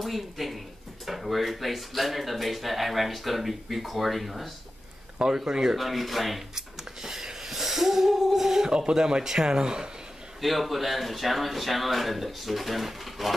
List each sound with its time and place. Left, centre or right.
0.0 s a sound: centre
1.0 s speech: centre
5.2 s speech: centre
5.8 s speech: centre
6.5 s a sound: centre
8.7 s speech: right
10.4 s speech: centre